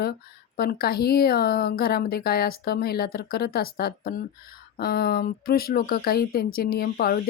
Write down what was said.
पण काही घरामध्ये काय असतं, महिला तर करत असतात, पण पुरुष लोक काही त्यांचे नियम पाळू.